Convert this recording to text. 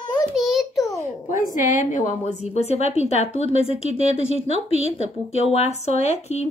Bonito. Pois é, meu amorzinho. Você vai pintar tudo, mas aqui dentro a gente não pinta, porque o ar só é aqui.